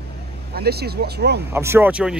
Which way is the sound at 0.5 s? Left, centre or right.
Right.